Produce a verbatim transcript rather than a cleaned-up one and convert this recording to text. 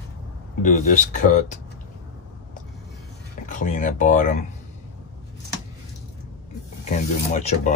Do this cut, clean the bottom. Can't do much about